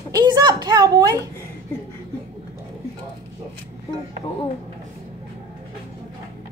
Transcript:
Ease up, cowboy. Uh-oh.